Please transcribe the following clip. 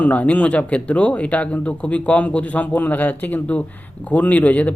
নয়, নিম্নচাপ ক্ষেত্র। এটা কিন্তু খুবই কম গতিসম্পন্ন দেখা যাচ্ছে, কিন্তু ঘূর্ণি রয়েছে।